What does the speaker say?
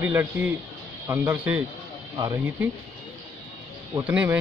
लड़की अंदर से आ रही थी, उतने में।